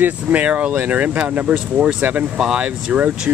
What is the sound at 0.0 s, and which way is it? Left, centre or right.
Speech, right.